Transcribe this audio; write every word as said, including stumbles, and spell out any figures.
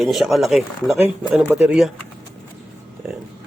Ganyan siya kalaki. Laki, laki ng baterya. Ayan.